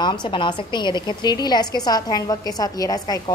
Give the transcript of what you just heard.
आराम से बना सकते हैं। ये देखिए 3D less के साथ, हैंडवर्क के साथ। ये रहा इसका एक।